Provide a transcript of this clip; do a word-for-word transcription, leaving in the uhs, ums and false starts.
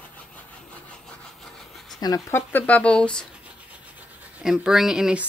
It's going to pop the bubbles and bring any